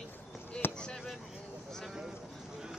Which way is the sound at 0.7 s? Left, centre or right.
Centre.